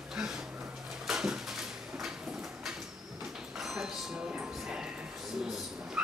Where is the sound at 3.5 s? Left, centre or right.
Centre.